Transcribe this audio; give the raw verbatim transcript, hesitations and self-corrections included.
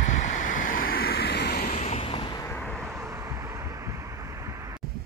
(no speech)